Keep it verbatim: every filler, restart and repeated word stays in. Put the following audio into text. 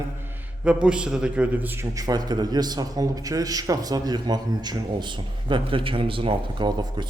Və bu hissədə də gördüyünüz kimi kifayət qədər yer saxlanılıb ki, şkaf zad yığmaq mümkün olsun. Və pilləkənimizin altı qladovka.